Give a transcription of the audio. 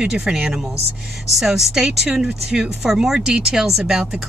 Different animals. So stay tuned for more details about the